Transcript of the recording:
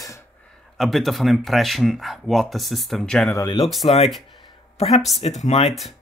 A bit of an impression what the system generally looks like. Perhaps it might